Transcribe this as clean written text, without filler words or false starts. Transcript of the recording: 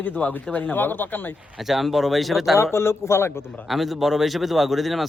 কি দোয়া করতে পারি না বল? দোয়া করার দরকার নাই। আচ্ছা, আমি বড় ভাই হিসেবে তার দোয়া করলেও কুফা লাগবে তোমরা। আমি তো বড় ভাই হিসেবে দোয়া করে দিলাম।